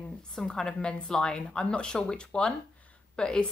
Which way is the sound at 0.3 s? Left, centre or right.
Centre.